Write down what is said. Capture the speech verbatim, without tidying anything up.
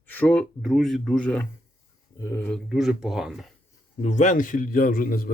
Що, друзі, дуже, е, дуже погано. Ну, венхель я вже не звертаю.